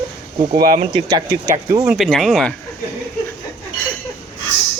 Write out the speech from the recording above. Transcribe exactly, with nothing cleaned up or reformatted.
กูก็ว่ามันจึกจักจึกจักอยู่มันเป็นหยังวะ